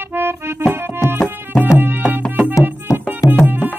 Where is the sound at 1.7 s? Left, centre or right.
Right.